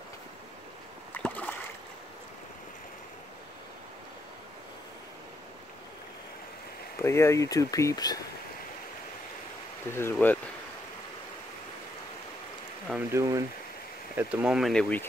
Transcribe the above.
But yeah, YouTube peeps, this is what I'm doing at the moment. If we